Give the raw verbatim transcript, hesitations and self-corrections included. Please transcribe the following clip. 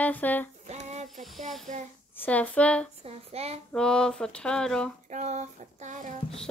Fa. Fa fatha fa. Safa. Safa. Ra fatha ra. Ra fatha ra.